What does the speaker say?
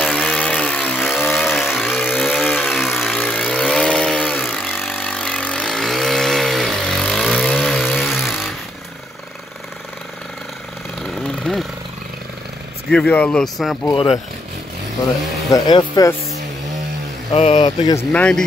Let's give y'all a little sample of the FS, I think it's 90.